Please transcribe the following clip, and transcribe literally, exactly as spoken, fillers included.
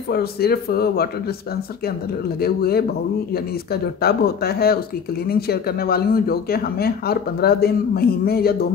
और सिर्फ water dispenser के अंदर लगे हुए बाउल यानी इसका जो टब होता है उसकी क्लीनिंग शेयर करने वाली हूँ, जो कि हमें हर पंद्रह दिन, महीने या दो।